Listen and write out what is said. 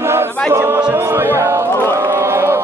Давайте, может,